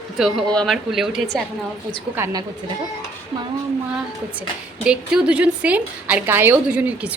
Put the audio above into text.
তো ও আমার কুলে উঠেছে, এখন আমার পুচকু কান্না করছে, দেখো মা মা করছে। দেখতেও দুজন সেম আর গায়েও দুজনের কিছু।